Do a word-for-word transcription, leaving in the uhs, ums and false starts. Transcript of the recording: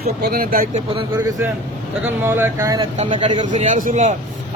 প্রধানের দায়িত্ব প্রদান করে গেছেন। তখন মাওলায় কায়নাত কান্নাকাটি করেছেন, ইয়া রাসূলুল্লাহ।